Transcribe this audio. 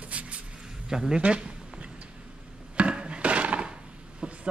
Just leave it. Put.